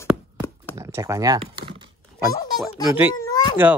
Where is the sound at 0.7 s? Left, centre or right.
Centre.